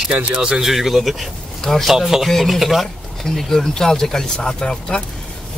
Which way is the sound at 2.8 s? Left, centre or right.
Centre.